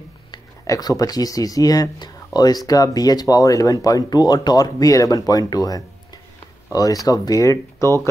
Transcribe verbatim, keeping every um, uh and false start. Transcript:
एक सौ पच्चीस सीसी है और इसका B H power eleven point two और टॉर्क भी eleven point two है। और इसका वेट तो।